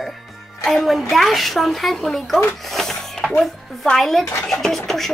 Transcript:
And when Dash, sometimes when he goes with Violet, she just pushes.